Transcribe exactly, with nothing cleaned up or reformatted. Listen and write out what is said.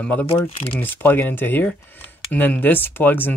Motherboard. You can just plug it into here, and then this plugs in.